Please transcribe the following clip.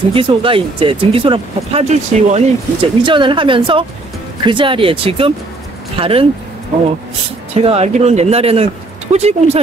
등기소가 이제 등기소랑 파주지원이 이제 이전을 하면서 그 자리에 지금 다른 제가 알기로는 옛날에는 토지공사.